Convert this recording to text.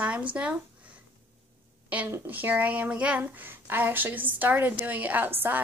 Times now, and here I am again. I actually started doing it outside.